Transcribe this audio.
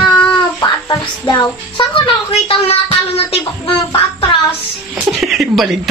Patras daw. Saan ko nakakita ang natalo na tibak ng patras? Balik.